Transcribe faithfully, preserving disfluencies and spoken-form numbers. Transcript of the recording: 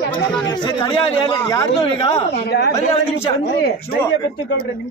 ಯಾರ್ದು ಈಗ? ಒಂದೇ ಒಂದು ನಿಮಿಷ.